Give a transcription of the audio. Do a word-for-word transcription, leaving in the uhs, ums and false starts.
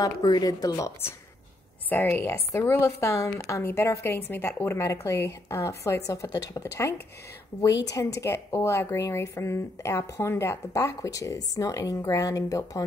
Uprooted the lot. So yes, the rule of thumb, um, you're better off getting something that automatically uh, floats off at the top of the tank. We tend to get all our greenery from our pond out the back, which is not an in-ground, inbuilt pond.